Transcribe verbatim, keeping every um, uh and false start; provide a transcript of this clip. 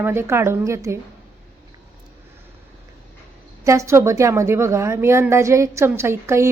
यामध्ये काढून घेते. त्याचसोबत यामध्ये बघा, मी अंदाजे एक चमचा इतका.